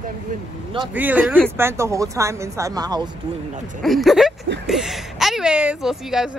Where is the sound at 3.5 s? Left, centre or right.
Right.